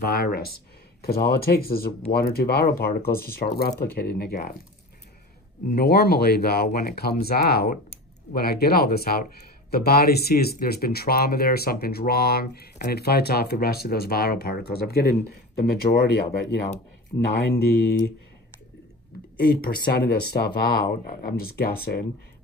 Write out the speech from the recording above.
Virus, because all it takes is one or two viral particles to start replicating again. Normally, though, when it comes out, when I get all this out, the body sees there's been trauma there, something's wrong, and it fights off the rest of those viral particles. I'm getting the majority of it, 98% of this stuff out, I'm just guessing.